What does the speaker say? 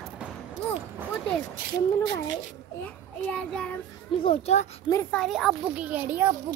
वो देख, जब मैंने कहा यार, यार, मैं सोचा मेरी सारी अब्बू की गाड़ी, अब्बू।